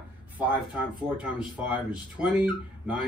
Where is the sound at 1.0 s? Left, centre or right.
Centre.